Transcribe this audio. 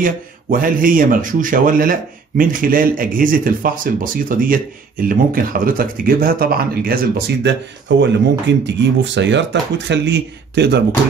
وهل هي مغشوشة ولا لا، من خلال أجهزة الفحص البسيطة ديت اللي ممكن حضرتك تجيبها. طبعا الجهاز البسيط ده هو اللي ممكن تجيبه في سيارتك وتخليه تقدر بكل.